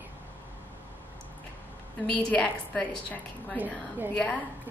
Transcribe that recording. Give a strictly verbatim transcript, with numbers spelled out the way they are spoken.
The media expert is checking right now. Yeah, yeah. Yeah?